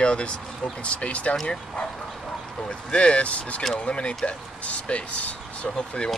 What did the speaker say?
There's open space down here, but with this, it's going to eliminate that space. So hopefully they won't.